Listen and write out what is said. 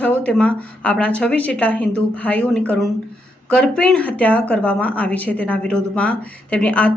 થયો, તેમાં આપણા 26 જેટલા હિન્દુ ભાઈઓની કરુણ કરપીણ હત્યા કરવામાં આવી છે. તેના વિરોધમાં તેમની.